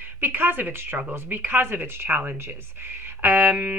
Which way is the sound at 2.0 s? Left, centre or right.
Right.